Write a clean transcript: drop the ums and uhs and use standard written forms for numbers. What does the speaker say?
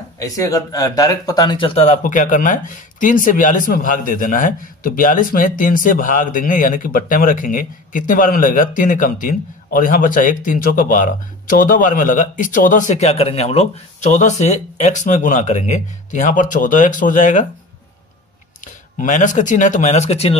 ऐसे अगर डायरेक्ट पता नहीं चलता तो आपको क्या करना है, 3 से 42 में भाग दे देना है। तो 42 में 3 से भाग देंगे यानी कि बट्टे में रखेंगे, कितने बार में लगेगा, 3 एकम 3 और यहाँ बचा 1, 3 चौका 12, 14 बार में लगा। इस 14 से क्या करेंगे हम लोग, 14 से x में गुना करेंगे तो यहाँ पर 14x हो जाएगा। माइनस का चिन्ह है तो माइनस का चिन्ह।